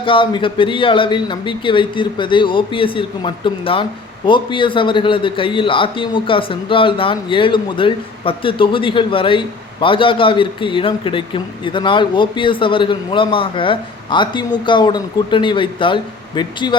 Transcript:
மிகப்பெரிய அளவில் நம்பிக்கை வைத்திருப்பது ஓபிஎஸ்ஸிற்கு மட்டும்தான். ஓபிஎஸ் அவர்களது கையில் அதிமுக சென்றால்தான் 7 முதல் 10 தொகுதிகள் வரை பாஜகவிற்கு இடம் கிடைக்கும். இதனால் ஓபிஎஸ் அவர்கள் மூலமாக அதிமுகவுடன் கூட்டணி வைத்தால் வெற்றி.